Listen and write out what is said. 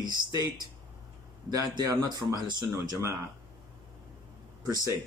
State that they are not from Ahl Sunnah wal Jama'ah per se.